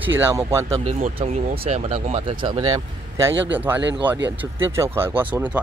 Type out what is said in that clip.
Chị nào mà quan tâm đến một trong những mẫu xe mà đang có mặt tại chợ bên em thì hãy nhấc điện thoại lên gọi điện trực tiếp cho Khởi qua số điện thoại.